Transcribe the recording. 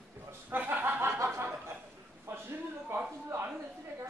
Fra siden lyder godt, det lyder anderledes, det vil jeg gerne.